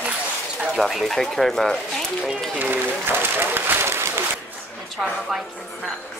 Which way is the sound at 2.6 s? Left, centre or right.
Right.